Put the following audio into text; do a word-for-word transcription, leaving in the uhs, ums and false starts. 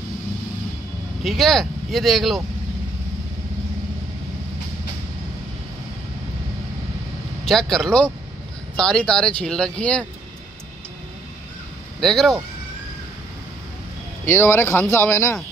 ठीक है, ये देख लो, चेक कर लो, सारी तारें छील रखी हैं, देख रहे हो। ये तो हमारे खान साहब है ना।